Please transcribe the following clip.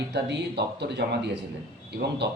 ইত্যাদি দপ্তরে জমা দিয়েছিলেন এবং।